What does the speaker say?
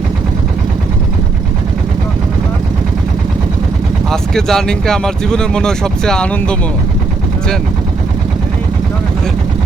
আজকে জার্নিংটা আমার জীবনের মনে হয় সবচেয়ে আনন্দময়, বুঝছেন?